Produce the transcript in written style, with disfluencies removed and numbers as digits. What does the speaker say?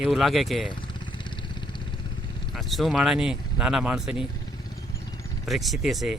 એવું લાગે કે આ શું માણાની, નાના માણસોની પરિસ્થિતિ છે.